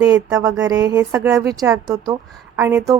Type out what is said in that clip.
येतं वगैरे हे सगळं विचारतो तो आणि तो.